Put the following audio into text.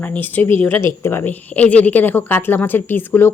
নিশ্চয়ই ভিডিওটা দেখতে পাবে। এই যে এদিকে দেখো কাতলা মাছের পিসগুলো।